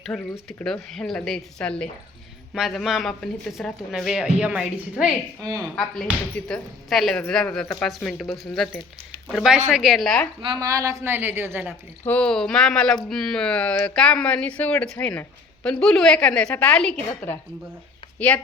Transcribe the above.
टरबूज तिकडं ह्यांना द्यायचं चाललंय. माझा मामा पण इथंच राहतो ना वे MIDCत होय. आपल्या इथं तिथं चालल्या जाता जाता जाता 5 मिनिटं बसून जाते. तर बाय सगळ्याला. मामा आलाच नाही, लय दिवस झाला आपले. हो, मामाला काम आणि सवडच आहे ना, पण बोलू एखाद्या वेळेस. आता आली की जत्रा. बर. या.